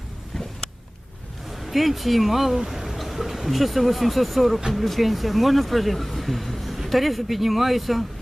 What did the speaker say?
Пенсії мало. Що це 840 рублів пенсія? Можна прожити. Тарифи піднімаються.